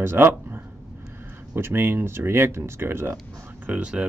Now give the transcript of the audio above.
Goes up, which means the reactance goes up because the